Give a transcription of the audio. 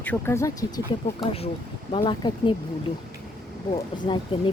Що казати, я тільки покажу. Балакати не буду. Бо, знаєте, не.